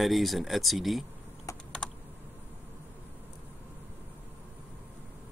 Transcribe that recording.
And etcd.